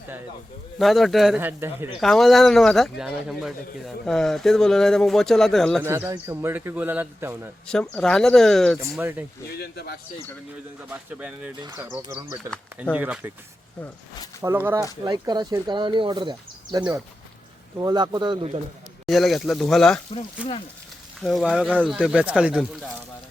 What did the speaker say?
नाही वाटतं कामाला जाणार ना मग आता? जाणार, 100% जाणार. हा, तेच बोललो, नाही तर मग बचावला तर घालायला पण आता 100% गोलाला ठेवणार. लागते राहणारच. 100%. नियोजनचा बादशाह इकडे, नियोजनचा बादशाह, बॅनर एडिटिंग सर्व करून भेटेल, NG graphics. Follow करा, लाईक करा, शेअर करा आणि ऑर्डर द्या. धन्यवाद. तुम्हाला दाखवतो धुताना. याला घेतला धुवाला. बाबा कसा धुते बॅच खाली इथून.